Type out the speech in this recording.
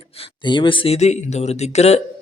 தயவு செய்து இந்த ஒரு திக்ரை.